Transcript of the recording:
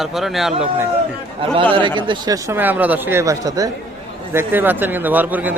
তারপরে নেওয়ার লোক নেই। আর বাজারে কিন্তু শেষ সময় আমরা দর্শক এই পাশটাতে দেখতেই পাচ্ছেন কিন্তু ভরপুর কিন্তু।